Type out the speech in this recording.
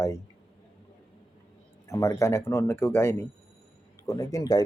আমার গান এখনো অন্য কেউ গায়নি, কোনো একদিন গাইবে।